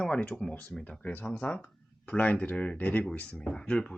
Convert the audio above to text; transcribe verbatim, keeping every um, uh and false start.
생활이 조금 없습니다. 그래서 항상 블라인드를 내리고 있습니다. 를.